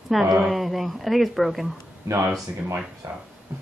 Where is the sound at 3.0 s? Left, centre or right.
Right.